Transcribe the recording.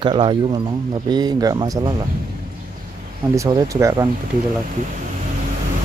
Agak layu memang, tapi nggak masalah lah. Nanti sore juga akan berdiri lagi.